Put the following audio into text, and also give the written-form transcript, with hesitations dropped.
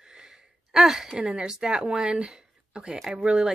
And then there's that one. Okay, I really like